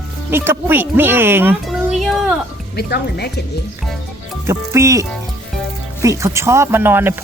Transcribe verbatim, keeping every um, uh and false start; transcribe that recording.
นี่กะปินี่เอง มากเลยอ่ะ ไม่ต้องเลยแม่เขียนเอง กะปิ ปิเขาชอบมานอนใน